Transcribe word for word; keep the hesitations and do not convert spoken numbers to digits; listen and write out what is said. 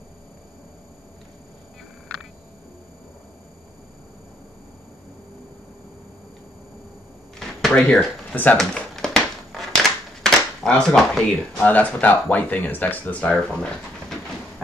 Right here, the seventh. I also got paid. Uh, that's what that white thing is next to the styrofoam there.